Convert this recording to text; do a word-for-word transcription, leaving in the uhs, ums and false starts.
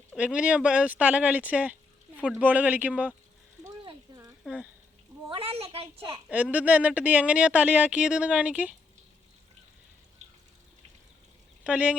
എങ്ങനെയാ ബ- സ്ഥല കളിച്ചേ ഫുട്ബോൾ കളിക്കുമ്പോൾ? ബോൾ കളിക്കണോ? ബോളല്ലേ കളിച്ചേ. എന്തെന്നാ എന്നിട്ട് നീ എങ്ങനെയാ തലയാക്കിയതെന്ന് കാണിക്ക്. തല.